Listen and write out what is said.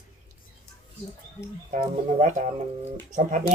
ตามมันว่าตามมันสัมผัสแน